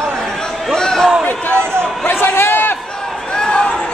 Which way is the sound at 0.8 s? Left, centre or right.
Centre.